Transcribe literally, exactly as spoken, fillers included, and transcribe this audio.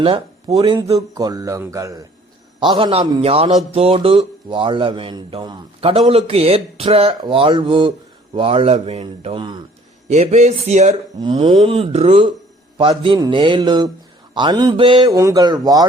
புரிந்து கொள்ளுங்கள். ஆக நாம் ஞானத்தோடு வாழ வேண்டும். கடவுளுக்கு ஏற்ற வாழ்வு வாழ வேண்டும். எபேசியர் மூன்று பதினேழு, அன்பே உங்கள் வாழ்.